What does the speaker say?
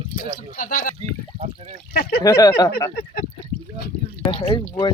এই।